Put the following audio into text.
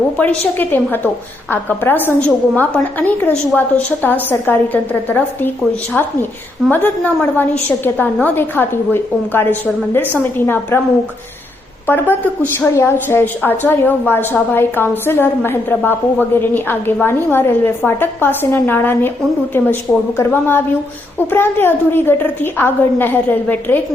પડી શકે તેમ હતો. આ કપરા સંજોગોમાં પણ અનેક રજૂઆતો છતાં સરકારી તંત્ર તરફથી કોઈ જાતની મદદ ન મળવાની શક્યતા ન દેખાતી હોય, ઓમકારેશ્વર મંદિર સમિતિના પ્રમુખ પરબત કુછડિયા, જયેશ આચાર્ય, વાજાભાઈ, કાઉન્સિલર મહેન્દ્ર બાપુ વગેરેની આગેવાનીમાં રેલવે ફાટક પાસેના નાળાને ઊંડું તેમજ પહોળું કરવામાં આવ્યું. ઉપરાંત અધૂરી ગટરથી આગળ નહેર રેલવે ટ્રેક.